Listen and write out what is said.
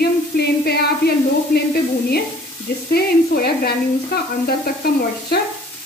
Medium flame पे आप या लो फ्लेम पे भूनिए, जिससे इन सोया ग्रैन्यूल्स का अंदर तक का मॉइस्चर।